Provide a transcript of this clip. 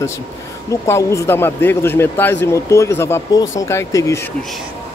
No qual o uso da madeira, dos metais e motores a vapor são característicos.